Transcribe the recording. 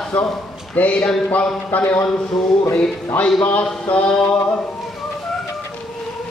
Katso, teidän palkkanne on suuri taivaassa.